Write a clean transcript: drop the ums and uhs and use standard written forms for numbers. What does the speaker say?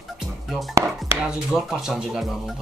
Yok. Birazcık zor parçalanacak galiba bu.